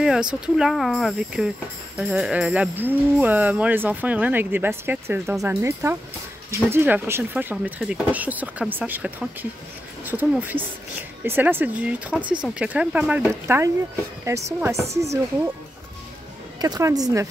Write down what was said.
Surtout là, hein, avec la boue. Moi, les enfants, ils reviennent avec des baskets dans un état. Je me dis, la prochaine fois, je leur mettrai des grosses chaussures comme ça, je serai tranquille. Surtout mon fils. Et celle-là, c'est du 36, donc il y a quand même pas mal de tailles. Elles sont à 6,99 €.